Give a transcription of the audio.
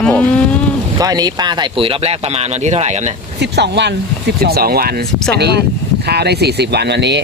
ผม ก็อันนี้ป้าใส่ปุ๋ยรอบแรกประมาณวันที่เท่าไหร่ครับเนี่ย 12 วัน 12 วัน 12 อันนี้ วัน ข้าวได้ 40 วันวันนี้